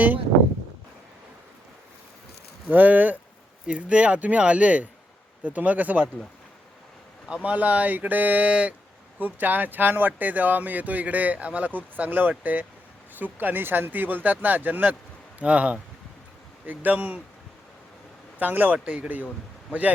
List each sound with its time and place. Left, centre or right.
2.6 s speech: right
7.4 s speech: right
15.4 s speech: right
18.3 s speech: right